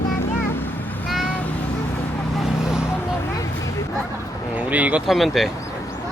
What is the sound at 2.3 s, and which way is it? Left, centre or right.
Vehicle, centre.